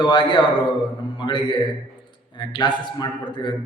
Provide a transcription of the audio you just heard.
ಅವರು ನಮ್ಮ ಮಗಳಿಗೆ ಕ್ಲಾಸಸ್ ಮಾಡಿಕೊಡ್ತೀವಿ.